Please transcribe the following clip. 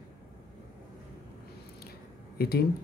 Eating.